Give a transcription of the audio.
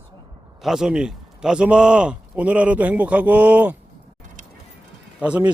다솜이. 다솜아, 오늘 하루도 행복하고. 다솜이.